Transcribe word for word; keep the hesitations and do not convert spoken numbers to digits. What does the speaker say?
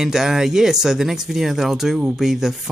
And uh, yeah, so the next video that I'll do will be the